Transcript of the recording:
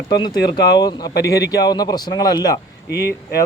പെട്ടെന്ന് പരിഹരിക്കാവുന്ന പ്രശ്നങ്ങളല്ല ഈ.